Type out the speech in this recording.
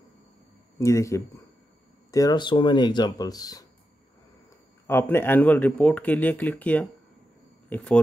ये देखिए, there are so many examples. आपने एनुअल रिपोर्ट के लिए क्लिक किया, एक।